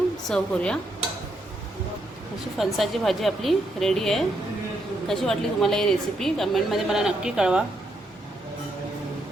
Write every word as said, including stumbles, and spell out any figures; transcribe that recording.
सर्व करूया. अशी फणसाची भाजी आपली रेडी आहे. कशी वाटली तुम्हाला ही रेसिपी, कमेंटमध्ये मला नक्की कळवा.